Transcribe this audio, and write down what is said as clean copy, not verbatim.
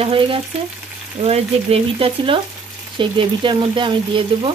হয়ে গেছে। এবারে যে গ্রেভিটা ছিল সেই গ্রেভিটার মধ্যে আমি দিয়ে দেব।